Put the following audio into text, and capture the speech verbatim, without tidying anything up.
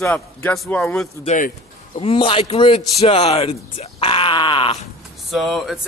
Up? Guess who I'm with today? Mike Richard! Ah! So it's